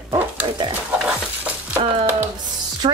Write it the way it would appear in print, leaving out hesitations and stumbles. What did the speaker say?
Oh, right there. Of